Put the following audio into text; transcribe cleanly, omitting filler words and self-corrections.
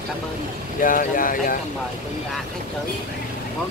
Cảm ơn. Dạ. Mời coi như khách tới.